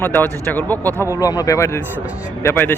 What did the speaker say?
আমরা দেওয়ার চেষ্টা করব, কথা বলবো আমরা ব্যাপারীদের সাথে।